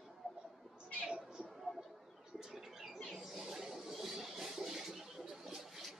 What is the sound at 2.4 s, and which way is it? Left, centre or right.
Bird, centre.